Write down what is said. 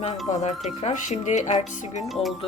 Merhabalar tekrar. Şimdi ertesi gün oldu.